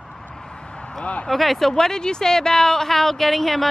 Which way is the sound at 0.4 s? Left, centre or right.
Left.